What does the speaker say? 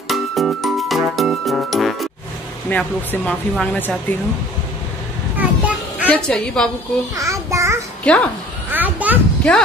मैं आप लोग से माफ़ी मांगना चाहती हूँ। क्या चाहिए बाबू को? क्या? क्या?